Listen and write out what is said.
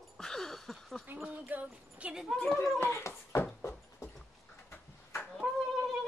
I'm gonna go get a different mask.